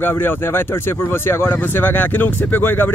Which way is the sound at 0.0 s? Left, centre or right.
Left.